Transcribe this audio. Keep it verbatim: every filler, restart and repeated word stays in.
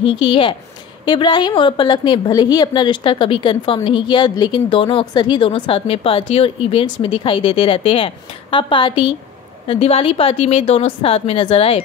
की है। इब्राहिम और पलक ने भले ही अपना रिश्ता कभी कंफर्म नहीं किया, लेकिन दोनों अक्सर ही दोनों साथ में पार्टी और इवेंट्स में दिखाई देते रहते हैं। अब पार्टी दिवाली पार्टी में दोनों साथ में नजर आए।